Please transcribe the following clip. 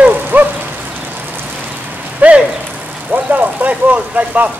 Up. 10. One down, strike ball, strike back.